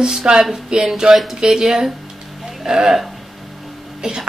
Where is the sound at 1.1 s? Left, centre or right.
Centre.